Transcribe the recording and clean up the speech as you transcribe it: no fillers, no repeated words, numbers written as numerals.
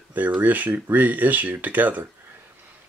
They were reissued together.